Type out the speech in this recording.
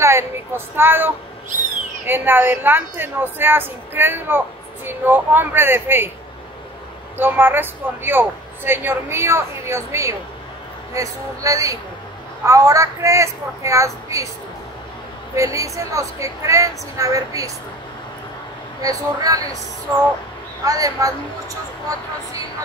En mi costado. En adelante no seas incrédulo, sino hombre de fe. Tomás respondió: Señor mío y Dios mío. Jesús le dijo: Ahora crees porque has visto. Felices los que creen sin haber visto. Jesús realizó además muchos otros signos.